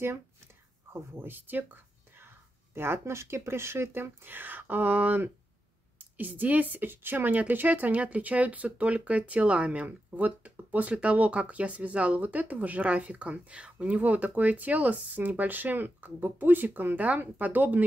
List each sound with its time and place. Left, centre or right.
0.9 s speech: right